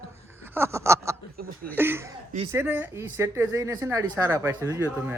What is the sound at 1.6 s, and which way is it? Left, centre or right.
Speech, centre.